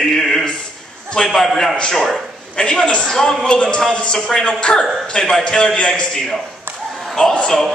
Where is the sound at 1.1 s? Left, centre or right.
Centre.